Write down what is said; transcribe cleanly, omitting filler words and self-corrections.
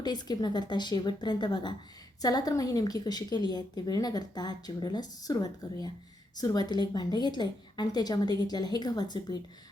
कुठे स्किप न करता शेवटपर्यंत बघा. चला तर मग ही नेमकी कशी केली आहे ते वेळ न करता आजच्या व्हिडिओला सुरुवात करूया. सुरुवातीला एक भांडं घेतलं आहे आणि त्याच्यामध्ये घेतलेलं आहे गव्हाचं पीठ.